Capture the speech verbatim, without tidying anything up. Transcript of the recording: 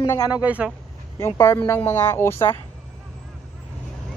Ng ano guys, oh, yung farm ng mga osa.